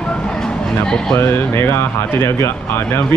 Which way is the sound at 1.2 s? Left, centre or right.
Left.